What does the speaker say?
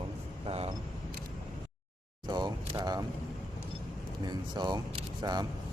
สาม สอง สาม หนึ่ง สอง สาม